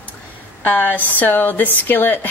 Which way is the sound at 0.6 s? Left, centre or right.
Left.